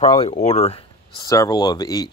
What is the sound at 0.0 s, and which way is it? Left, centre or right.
Speech, centre.